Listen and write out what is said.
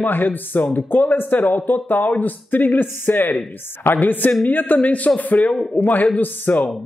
Uma redução do colesterol total e dos triglicérides. A glicemia também sofreu uma redução.